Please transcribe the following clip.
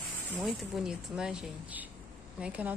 Muito bonito, né, gente? Como é que a